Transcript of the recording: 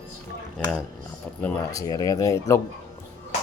Yan, napot na mga kasiga. Lagyan natin ng itlog.